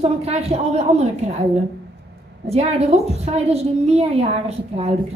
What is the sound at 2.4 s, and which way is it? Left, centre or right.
A woman's voice, right.